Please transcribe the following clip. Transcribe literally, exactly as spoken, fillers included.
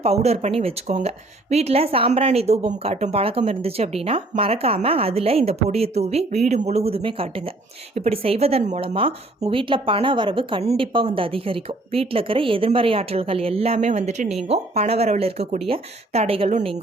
Powder பண்ணி வச்சுக்கோங்க. வீட்டில் சாம்பிராணி தூபம் காட்டும் பழக்கம் இருந்துச்சு அப்படின்னா மறக்காமல் அதில் இந்த பொடியை தூவி வீடு முழுவதுமே காட்டுங்க. இப்படி செய்வதன் மூலமாக உங்கள் வீட்டில் பண வரவு கண்டிப்பாக வந்து அதிகரிக்கும். வீட்டில் இருக்கிற எதிர்மறை ஆற்றல்கள் எல்லாமே வந்துட்டு நீங்கும். பண வரவில் இருக்கக்கூடிய தடைகளும் நீங்கும்.